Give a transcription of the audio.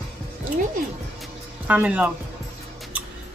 I'm in love.